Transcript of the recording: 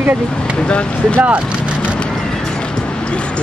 ठीक है जी, सिद्धार्थ।